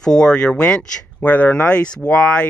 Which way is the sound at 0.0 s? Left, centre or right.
Centre.